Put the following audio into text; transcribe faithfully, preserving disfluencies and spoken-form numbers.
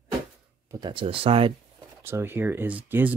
Put that to the side. So here is Gizmo.